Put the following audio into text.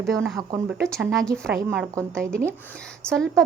ಕರಿಬೇವನ್ನ ಹಾಕ್ಕೊಂಡ್ಬಿಟ್ಟು ಚೆನ್ನಾಗಿ ಫ್ರೈ ಮಾಡ್ಕೊತಾ ಇದ್ದೀನಿ. ಸ್ವಲ್ಪ.